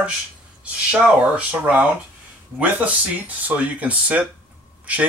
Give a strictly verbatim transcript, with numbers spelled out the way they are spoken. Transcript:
Shower surround with a seat so you can sit, shave.